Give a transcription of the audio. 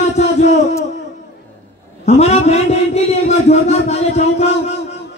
अच्छा जो हमारा फ्रेंड है, इनके लिए एक बार जोरदार तालियां चाहूंगा।